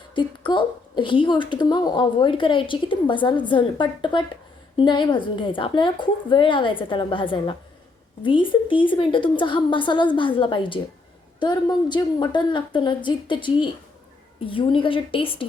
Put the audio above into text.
तितकं ही गोष्ट तुम्हाला अवॉइड करायची की ते मसाला पटपट नाही भाजून घ्यायचा, आपल्याला खूप वेळ लावायचा त्याला भाजायला. 20 ते 30 मिनटं तुमचा हा मसालाच भाजला पाहिजे. तर मग जे मटण लागतं ना, जी त्याची युनिक अशी टेस्टी.